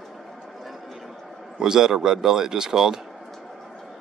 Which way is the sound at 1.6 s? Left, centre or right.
Centre.